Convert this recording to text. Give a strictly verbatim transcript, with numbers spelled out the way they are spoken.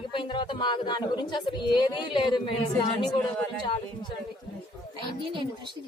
ఆగిపోయిన తర్వాత మాకు దాని గురించి అసలు ఏదీ లేదు మేడం. దాన్ని కూడా గురించి ఆలోచించండి. అవన్నీ నేను దృష్టికి.